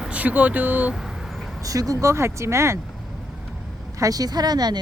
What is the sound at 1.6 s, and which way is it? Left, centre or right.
Speech, right.